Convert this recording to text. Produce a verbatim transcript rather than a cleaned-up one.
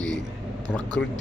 ప్రకృతి.